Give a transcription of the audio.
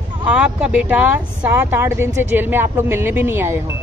आपका बेटा 7-8 दिन से जेल में, आप लोग मिलने भी नहीं आए हो।